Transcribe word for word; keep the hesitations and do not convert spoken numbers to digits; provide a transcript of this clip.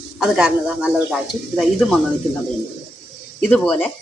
അത് കാരണം ഇതാ നല്ലത് കായ്ച്ചു. ഇതാ ഇതും വന്ന് നിൽക്കുന്നത് തന്നെ ഇതുപോലെ.